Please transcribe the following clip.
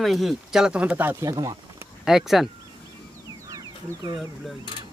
वहीं चलो तुम्हें बताओ थी अगवा। एक्शन। रुको यार, भुला गया।